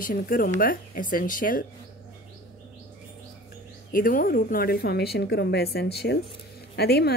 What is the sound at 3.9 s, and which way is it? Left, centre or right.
A woman's voice, left.